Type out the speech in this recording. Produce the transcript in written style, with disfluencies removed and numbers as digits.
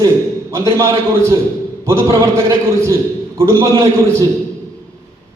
മന്ത്രിമാരെ കുറിച്ച്, പൊതുപ്രവർത്തകരെ കുറിച്ച്, കുടുംബങ്ങളെക്കുറിച്ച്.